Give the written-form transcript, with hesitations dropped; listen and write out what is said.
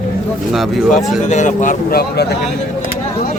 নাভিও আছে। পার পুরা দেখে নিবে।